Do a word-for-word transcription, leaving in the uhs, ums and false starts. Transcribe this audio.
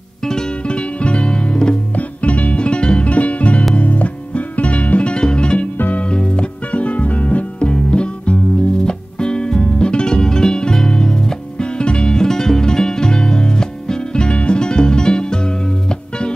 (no speech)